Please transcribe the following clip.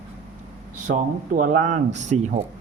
2 ตัวล่าง 46